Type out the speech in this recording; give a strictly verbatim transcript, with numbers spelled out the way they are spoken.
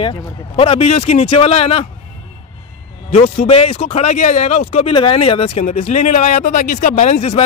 और अभी जो इसके नीचे वाला है ना, जो सुबह इसको खड़ा किया जाएगा उसको अभी लगाया नहीं जाता इसके अंदर, इसलिए नहीं लगाया जाता ताकि इसका बैलेंस डिसबैलेंस।